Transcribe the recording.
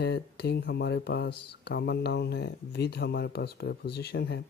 है। थिंग हमारे पास common noun है, विद हमारे पास प्रेपोजिशन है।